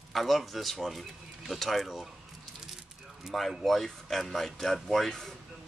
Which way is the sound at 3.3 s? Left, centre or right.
Centre.